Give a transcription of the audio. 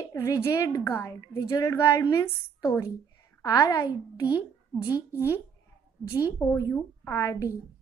Ridged gourd. Ridged gourd means tori. RIDGE GOURD.